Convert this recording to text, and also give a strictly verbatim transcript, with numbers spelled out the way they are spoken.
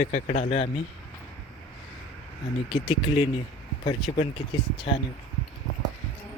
एकाकडे आलो आम्ही आणि किती क्लीन आहे, फरशी पण किती छान आहे.